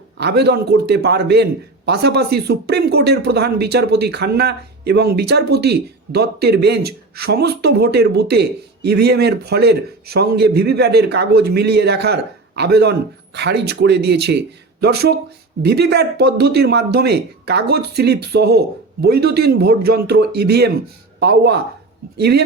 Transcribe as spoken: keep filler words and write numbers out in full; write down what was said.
আবেদন করতে পারবেন। পাশাপাশি সুপ্রিম কোর্টের প্রধান বিচারপতি খান্না এবং বিচারপতি দত্তের বেঞ্চ সমস্ত ভোটের বুথে ইভিএমের ফলের সঙ্গে ভিভিপ্যাটের কাগজ মিলিয়ে দেখার আবেদন খারিজ করে দিয়েছে। দর্শক, ভিভিপ্যাট পদ্ধতির মাধ্যমে কাগজ স্লিপ সহ বৈদ্যুতিন ভোট যন্ত্র ইভিএম পাওয়া ইভিএম।